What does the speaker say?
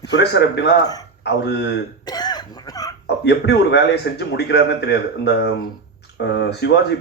Suresh sir எப்படின்னா, அவர் எப்படி ஒரு வேலையை செஞ்சு முடிக்கிறாருன்னே தெரியாது. இந்த சிவாஜி.